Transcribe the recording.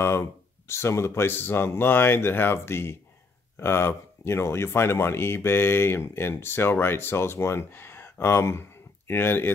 Some of the places online that have the, you know, you'll find them on eBay, and Sailrite sells one. And